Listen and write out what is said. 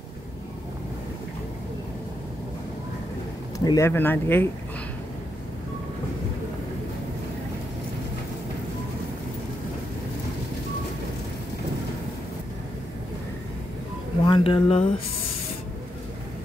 $11.98. Wanderlust.